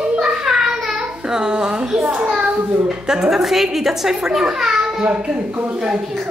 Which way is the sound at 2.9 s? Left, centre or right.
Centre.